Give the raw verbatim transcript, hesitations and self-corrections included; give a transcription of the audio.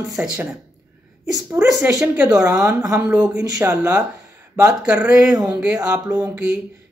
Session है। इस पूरे सेशन के दौरान हम लोग इंशाअल्लाह बात कर रहे होंगे आप लोगों की।